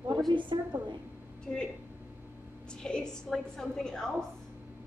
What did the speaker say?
What are we circling? Did it taste like something else?